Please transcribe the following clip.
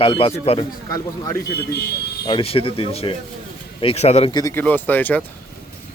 कालपास पर? कालपासून 250 ते 300. 250 ते 300. एक साधारण किती किलो असतं याच्यात?